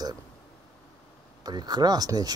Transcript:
Прекрасный.